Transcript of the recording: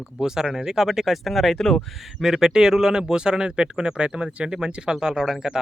భూసారం అనేది. కాబట్టి ఖచ్చితంగా రైతులు మీరు పెట్టే ఎరువులోనే భూసారం అనేది పెట్టుకునే ప్రయత్నం అయితే చేయండి. మంచి ఫలితాలు రావడానికి అయితే.